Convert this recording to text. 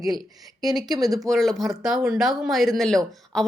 എനിക്കും ഇതുപോലുള്ള ഭർത്താവ് ഉണ്ടാകുമായിരുന്നല്ലോ.